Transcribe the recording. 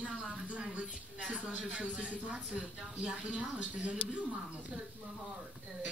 Начинала обдумывать всю сложившуюся ситуацию, я понимала, что я люблю маму.